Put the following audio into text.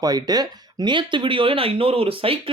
ஆயிட்டு நேற்று வீடியோலேயே நான் இன்னொரு ஒரு சைக்கிள்.